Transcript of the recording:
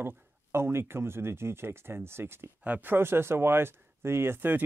Model only comes with the GTX 1060. Processor wise, the